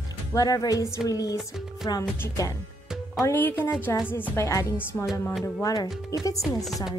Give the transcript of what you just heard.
Whatever is released from chicken. Only you can adjust is by adding small amount of water if it's necessary.